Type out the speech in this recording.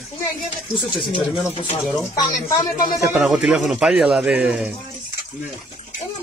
Πού είσαι εσύ, περιμένω πόσο καιρό. Πάμε, πάμε, πάμε. Έπαιρνα εγώ τηλέφωνο πάλι, αλλά δεν. Ναι.